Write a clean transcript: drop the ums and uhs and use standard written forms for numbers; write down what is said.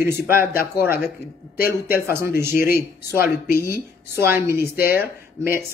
Je ne suis pas d'accord avec telle ou telle façon de gérer, soit le pays, soit un ministère, mais